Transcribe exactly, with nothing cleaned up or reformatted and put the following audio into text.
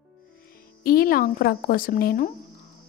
ఈ long frock కోసం నేను